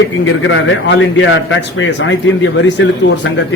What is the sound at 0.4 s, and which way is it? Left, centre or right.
A man's voice, left.